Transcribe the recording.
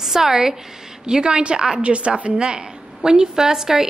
So you're going to add your stuff in there. When you first go